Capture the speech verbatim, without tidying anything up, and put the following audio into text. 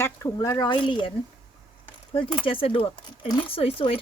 พ็คถุงละร้อยเหรียญ เพื่อที่จะสะดวก อันนี้สวยๆ